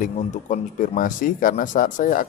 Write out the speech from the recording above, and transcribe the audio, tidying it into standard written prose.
Link untuk konfirmasi karena saat saya